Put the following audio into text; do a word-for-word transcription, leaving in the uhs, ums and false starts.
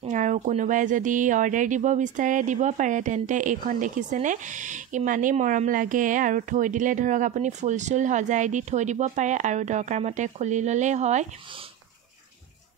আৰু কোনোবাই যদি অৰ্ডাৰ দিব বিচাৰে, দিব পাৰে। তেন্তে এইখন দেখিছেনে, ইমানেই মৰম লাগে। আৰু থৈ দিলে ধৰক আপুনি ফুল চুল সজাই দি থৈ দিব পাৰে আৰু দৰকাৰ মতে খুলি ল'লেই হয়।